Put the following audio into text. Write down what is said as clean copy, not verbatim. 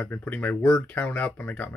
I've been putting my word count up and I got my